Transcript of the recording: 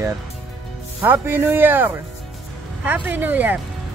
Happy New Year. Happy New Year.